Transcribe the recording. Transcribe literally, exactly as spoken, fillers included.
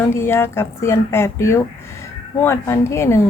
นทิยากับเซียนแปดริ้ว งวดวันที่หนึ่ง